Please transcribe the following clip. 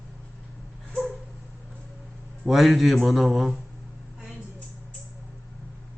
While 뒤에 뭐 나와? ing.